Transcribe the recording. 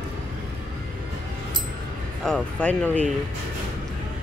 Oh, finally.